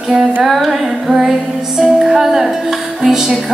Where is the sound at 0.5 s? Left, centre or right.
Centre.